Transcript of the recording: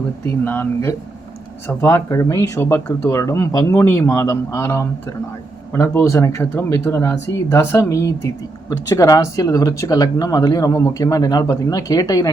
24 செவ்வாய்க்கிழமை, சோபகிருது வருடம் பங்குனி மாதம் 6ஆம் திருநாள். புனர்பூச நட்சத்திரம், மிதுன ராசி, தசமி திதி, விருச்சிக ராசி அல்லது விருச்சிக லக்னம். அதுலேயும் ரொம்ப முக்கியமாக இந்த நாள் பார்த்தீங்கன்னா கேட்டை.